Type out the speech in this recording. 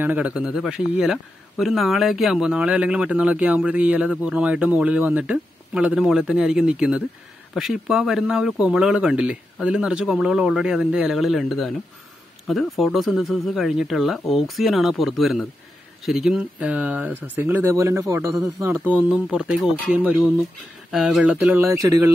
കിടക്കുന്നത്. പക്ഷേ ഈ ഇല ഒരു നാളെയൊക്കെ ആകുമ്പോൾ, നാളെ അല്ലെങ്കിൽ മറ്റന്നാളൊക്കെ ആകുമ്പോഴത്തേക്ക് ഈ ഇല പൂർണ്ണമായിട്ട് മുകളിൽ വന്നിട്ട് വെള്ളത്തിന് മുകളിൽ തന്നെയായിരിക്കും നിൽക്കുന്നത്. പക്ഷേ ഇപ്പോൾ ആ വരുന്ന ഒരു കുമളകൾ കണ്ടില്ലേ, അതിൽ നിറച്ച് കുമളകൾ ഓൾറെഡി അതിന്റെ ഇലകളിലുണ്ട് താനും. അത് ഫോട്ടോസിന്തസിസ് കഴിഞ്ഞിട്ടുള്ള ഓക്സിജനാണ് പുറത്തു വരുന്നത്. ശരിക്കും സസ്യങ്ങൾ ഇതേപോലെ തന്നെ ഫോട്ടോസിന്തസിസ് നടത്തുമെന്നും പുറത്തേക്ക് ഓക്സിജൻ വരുമെന്നും വെള്ളത്തിലുള്ള ചെടികളിൽ